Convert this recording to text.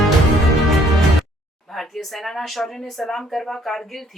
ભારતીય સેનાના શૌર્યને સલામ કરવા કારગિલથી.